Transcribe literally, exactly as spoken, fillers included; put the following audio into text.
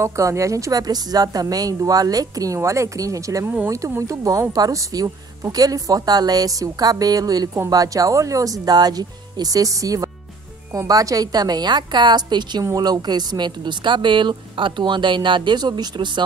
Colocando. E a gente vai precisar também do alecrim. O alecrim, gente, ele é muito, muito bom para os fios, porque ele fortalece o cabelo, ele combate a oleosidade excessiva, combate aí também a caspa, estimula o crescimento dos cabelos, atuando aí na desobstrução.